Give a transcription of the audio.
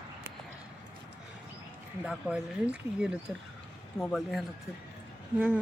दाखवायला येईल की गेलो तर मोबाईल न्यायला तर.